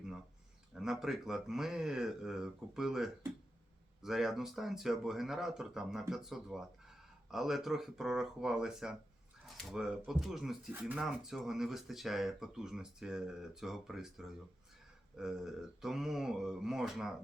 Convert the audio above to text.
Наприклад, ми купили зарядну станцію або генератор там на 500 Вт, але трохи прорахувалися в потужності, і нам цього не вистачає, потужності цього пристрою. Тому можна.